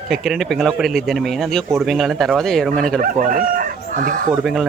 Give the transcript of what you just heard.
కక్కెరండి పింగళ కూడా వెళ్ళిద్దని మెయిన్. అందుకే కోడి పింగళని తర్వాత ఏ రంగు కలుపుకోవాలి. అందుకే కోడి పింగళ.